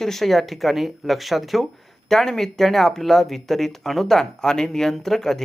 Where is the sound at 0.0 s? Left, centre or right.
Centre.